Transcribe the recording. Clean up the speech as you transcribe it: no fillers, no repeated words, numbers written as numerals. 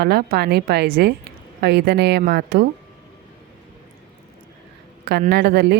पाणी पाहिजे. ಐದನೆಯ ಮಾತು, ಕನ್ನಡದಲ್ಲಿ.